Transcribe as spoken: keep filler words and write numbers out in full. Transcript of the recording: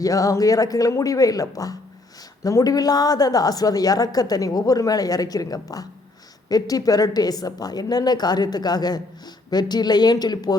ஐயா, அவங்க இறக்கங்களை முடிவே இல்லைப்பா. அந்த முடிவில்லாத அந்த ஆசீர்வாதம் இறக்கத்தை நீ ஒவ்வொரு மேலே இறக்கிருங்கப்பா. வெற்றி பெறட்டு ஏசப்பா. என்னென்ன காரியத்துக்காக வெற்றி இல்லையேன்னு சொல்லி போ.